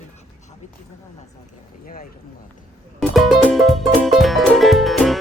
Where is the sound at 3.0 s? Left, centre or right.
Centre.